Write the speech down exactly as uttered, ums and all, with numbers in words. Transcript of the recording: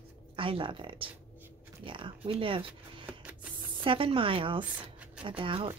I love it. Yeah, we live seven miles about.